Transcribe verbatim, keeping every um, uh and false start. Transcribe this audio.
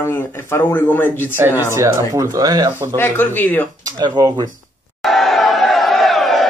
Mia, è Faraone come egiziano. Eh, egiziano, ecco. Appunto, eh, appunto. Ecco il video. Eccolo qui.